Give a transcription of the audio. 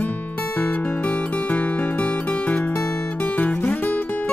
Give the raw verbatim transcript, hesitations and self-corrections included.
(no speech)